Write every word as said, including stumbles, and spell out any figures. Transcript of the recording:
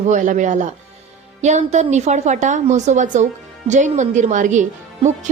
अनुभवायला मिळाला. यानंतर निफाड फाटा, म्हसोबा चौक, जैन मंदिर मार्गे मुख्य.